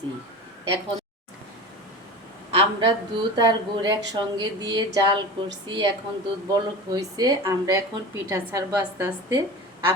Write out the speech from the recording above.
এখন আমরা দুধ আর গুড় একসঙ্গে দিয়ে জাল করছি। এখন দুধ বলক হয়েছে, আমরা এখন পিঠা ছাড়বো আস্তে আস্তে।